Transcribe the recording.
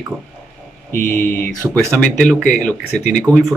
Y supuestamente lo que se tiene como información.